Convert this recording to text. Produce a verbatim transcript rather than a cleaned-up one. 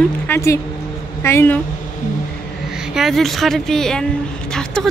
Анти. I know. Яг л болохоор би тав дахь.